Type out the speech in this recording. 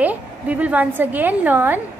We will once again learn.